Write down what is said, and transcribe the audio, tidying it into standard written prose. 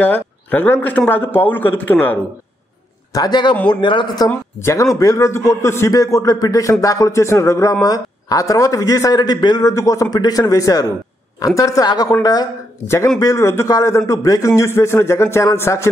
రఘురామకృష్ణంరాజు పావులు కదుపుతున్నారు. తాజాగా 3 నెలల క్రితం జగన్ బెయిల్ రద్దు కోర్టు సిబిఐ కోర్టులో పిటిషన్ దాఖలు చేసిన రఘురామ ఆ తర్వాత విజయసాయిరెడ్డి బెయిల్ రద్దు కోసం పిటిషన్ వేశారు. అంతటితో ఆగకుండా జగన్ బెయిల్ రద్దు కాలేదంటూ బ్రేకింగ్ న్యూస్ వేసిన జగన్ ఛానల్ సాక్షి.